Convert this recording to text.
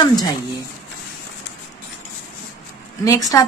समझाइए। नेक्स्ट।